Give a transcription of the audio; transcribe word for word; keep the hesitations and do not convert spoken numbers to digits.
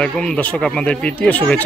আলাইকুম দর্শক, আপনাদের প্রীতি ও শুভেচ্ছা।